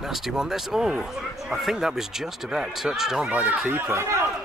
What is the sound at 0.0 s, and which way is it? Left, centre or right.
Speech, centre.